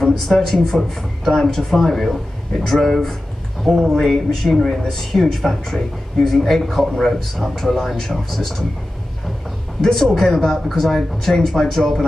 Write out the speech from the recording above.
From its 13-foot diameter flywheel, it drove all the machinery in this huge factory using 8 cotton ropes up to a lineshaft system. This all came about because I changed my job and